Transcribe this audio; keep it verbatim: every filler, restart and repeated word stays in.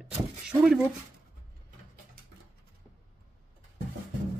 Schwubbeliwupp.